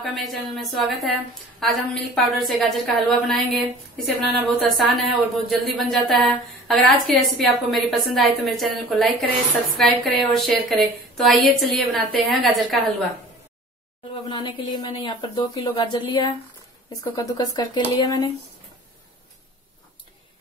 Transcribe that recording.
आपका मेरे चैनल में स्वागत है। आज हम मिल्क पाउडर से गाजर का हलवा बनाएंगे। इसे बनाना बहुत आसान है और बहुत जल्दी बन जाता है। अगर आज की रेसिपी आपको मेरी पसंद आए तो मेरे चैनल को लाइक करें, सब्सक्राइब करें और शेयर करें। तो आइए चलिए बनाते हैं गाजर का हलवा। हलवा बनाने के लिए मैंने यहाँ पर 2 किलो गाजर लिया है। इसको कद्दूकस करके लिया मैंने।